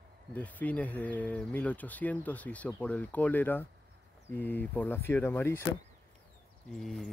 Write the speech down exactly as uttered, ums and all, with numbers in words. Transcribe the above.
De fines de mil ochocientos se hizo por el cólera y por la fiebre amarilla. Y